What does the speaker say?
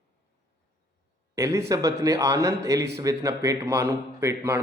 એલિઝાબેથને આનંદ એલિઝાબેથના પેટમાં.